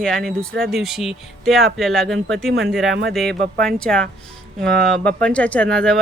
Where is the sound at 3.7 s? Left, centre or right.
Centre.